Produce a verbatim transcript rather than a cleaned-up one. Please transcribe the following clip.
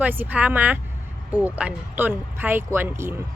ก้อยสิพามาปลูกอันต้นไผ่กวนอิม